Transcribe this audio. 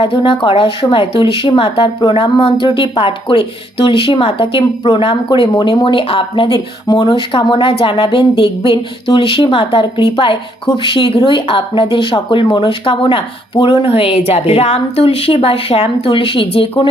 আরাধনা করার সময় তুলসী মাতার প্রণাম মন্ত্রটি পাঠ করে তুলসী মাতাকে প্রণাম করে মনে মনে আপনাদের মনস্কামনা জানাবেন। দেখবেন তুলসী মাতার কৃপায় খুব শীঘ্রই আপনাদের সকল মনস্কামনা পূরণ হয়ে যাবে। রাম তুলসী বা শ্যাম তুলসী যে কোনো